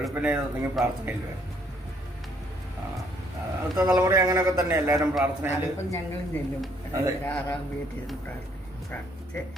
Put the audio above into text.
വെളുപ്പിനെ തുടങ്ങി പ്രാർത്ഥനയില്ലേ. അടുത്ത തലമുറ അങ്ങനെയൊക്കെ തന്നെ എല്ലാവരും പ്രാർത്ഥനയിൽ. അതിപ്പം ഞങ്ങളും ചെല്ലും. 6-ാം വീട്ടിലിരുന്ന് പ്രാർത്ഥിച്ച്.